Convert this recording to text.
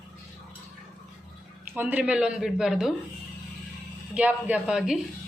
ಒಂದ್ರ ಮೇಲೆ ಒಂದು ಬಿಡಬಾರ್ದು, ಗ್ಯಾಪ್ ಗ್ಯಾಪ್ ಆಗಿ.